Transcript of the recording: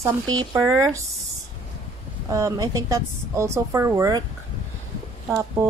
Some papers. I think that's also for work. Tapos,